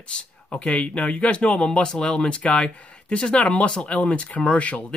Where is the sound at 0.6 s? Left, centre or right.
Left.